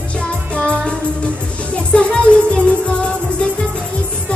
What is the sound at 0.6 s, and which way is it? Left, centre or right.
Music, left.